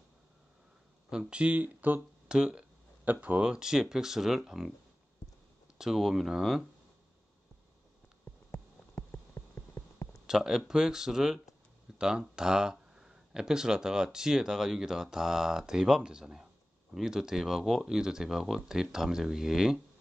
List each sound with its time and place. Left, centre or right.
1.1 s speech: centre
2.2 s speech: centre
3.1 s speech: right
3.4 s speech: centre
5.8 s speech: centre
8.9 s a sound: left
10.2 s speech: centre